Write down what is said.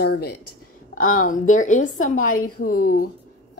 It. There is somebody who